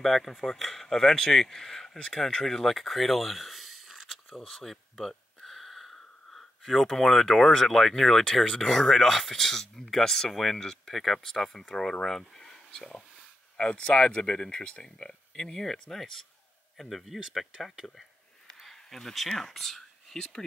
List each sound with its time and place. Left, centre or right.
0.0 s speech: centre
4.4 s speech: centre
4.9 s a sound: centre
7.0 s speech: centre
13.6 s speech: left
15.0 s speech: centre
17.8 s speech: left
18.5 s a sound: centre
20.2 s speech: centre